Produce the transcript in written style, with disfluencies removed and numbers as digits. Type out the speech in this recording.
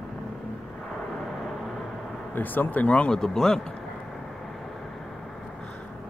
There's something wrong with the blimp.